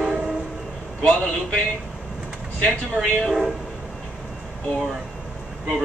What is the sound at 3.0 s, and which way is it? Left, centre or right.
Speech, right.